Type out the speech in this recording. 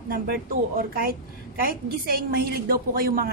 Number 2, or kahit gising, mahilig daw po kayo mga